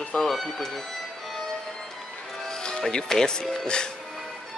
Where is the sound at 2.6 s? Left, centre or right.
Left.